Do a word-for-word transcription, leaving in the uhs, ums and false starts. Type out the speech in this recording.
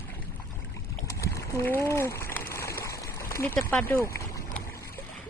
โอ้ มีแต่ปลาดุก